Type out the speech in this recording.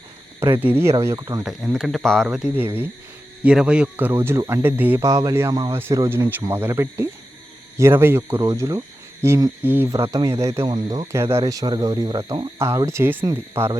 ప్రతిదీ 21 ఉంటాయి. ఎందుకంటే పార్వతీదేవి 21 రోజులు అంటే దీపావళి అమావాస్య రోజు నుంచి మొదలుపెట్టి 21 రోజులు ఈ వ్రతం ఏదైతే ఉందో కేదారేశ్వర గౌరీ వ్రతం ఆవిడ చేసింది.